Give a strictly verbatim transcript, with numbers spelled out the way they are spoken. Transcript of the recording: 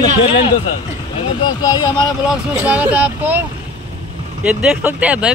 Hello दोस्तों, आइए हमारे ब्लॉग्स में स्वागत है आपको। ये देख सकते हैं भाई।